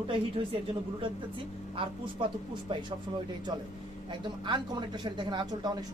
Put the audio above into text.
ব্লুটা হিট হয়েছে, এর জন্য ব্লুটা দিতেছি। আর পুষ্পা তো পুষ্পাই, সবসময় ওইটাই চলে। একদম আনকমন একটা শাড়ি, দেখেন আঁচলটা অনেক।